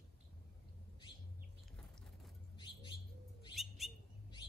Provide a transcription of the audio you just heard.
(no speech)